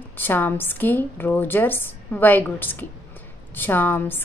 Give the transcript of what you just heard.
Chomsky, Rogers, Vygotsky.